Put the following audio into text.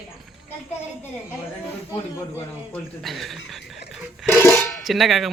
சின்ன காக்கா.